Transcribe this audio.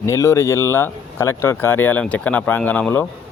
నెల్లూరు జిల్లా కలెక్టర్ కార్యాలయం తిక్కన ప్రాంగణంలో.